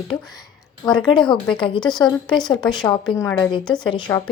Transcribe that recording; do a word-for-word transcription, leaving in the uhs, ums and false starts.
ಹೊರಗಡೆ ಹೋಗಬೇಕಾಗಿತ್ತು, ಸ್ವಲ್ಪ ಸ್ವಲ್ಪ ಶಾಪಿಂಗ್ ಮಾಡೋದಿತ್ತು. ಸರಿ, ಶಾಪಿಂಗ್.